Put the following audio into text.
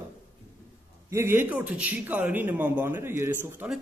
Եվ երկրորդը, չի կարելի նման բաները երեսով տալ։